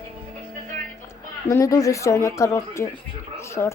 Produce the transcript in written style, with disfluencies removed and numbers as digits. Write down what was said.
У мене дуже сьогодні короткі шорти.